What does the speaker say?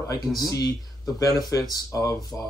I can see the benefits of